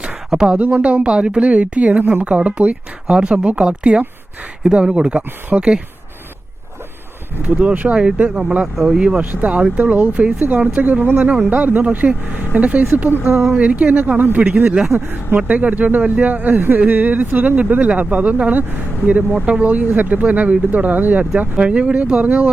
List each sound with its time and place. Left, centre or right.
0.0 s a sound: centre
0.6 s speech: right
7.4 s speech: right
9.2 s speech: right
14.6 s speech: centre
14.9 s speech: right
15.4 s speech: right